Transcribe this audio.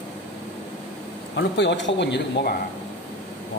反正不要超过你这个模板。